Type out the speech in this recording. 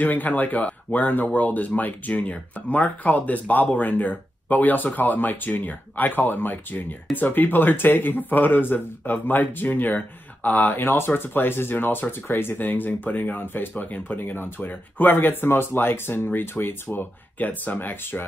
Doing kind of like a Where in the World is Mike Jr. Mark called this Bobble Render, but we also call it Mike Jr. I call it Mike Jr. And so people are taking photos of Mike Jr. In all sorts of places, doing all sorts of crazy things and putting it on Facebook and putting it on Twitter. Whoever gets the most likes and retweets will get some extra.